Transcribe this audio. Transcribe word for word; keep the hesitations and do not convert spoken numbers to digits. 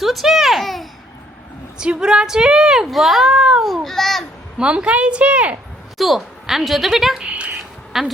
શું છે? ઝીબ્રા છે. વાવ, મમ ખાઈ છે. તું આમ જોતો બેટા. આમ.